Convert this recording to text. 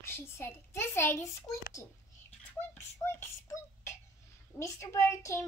She said, "This egg is squeaking. Squeak, squeak, squeak." Mr. Bird came.